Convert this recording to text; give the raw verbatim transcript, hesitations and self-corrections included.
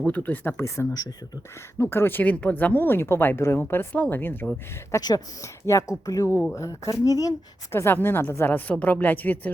Отут ось написано щось отут. Ну, коротше, він по замовленню, по вайберу йому переслала, він зробив. Так що я куплю е, корневін, сказав, не треба зараз обробляти від.